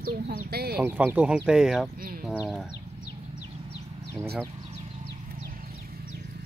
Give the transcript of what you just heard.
ตุงฮองเต้ ของฟางตุ้งฮ่องเต้ครับ เห็นไหมครับ